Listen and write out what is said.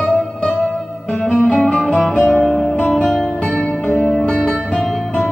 (no speech)